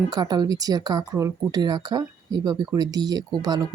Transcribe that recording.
কাঁঠাল বিচি আর কাঁকরোল কুটে রাখা এইভাবে করে দিয়ে খুব ভালো।